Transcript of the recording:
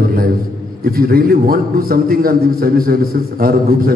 Life. If you really want to do something on the services or group.